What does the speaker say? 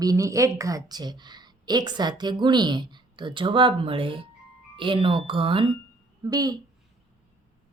બીની એક ઘાત છે. એક સાથે ગુણીએ તો જવાબ મળે એનો ઘન બી.